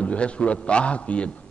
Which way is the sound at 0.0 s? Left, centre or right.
Left.